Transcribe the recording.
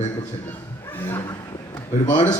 കുറിച്ചല്ല, ഒരുപാട്.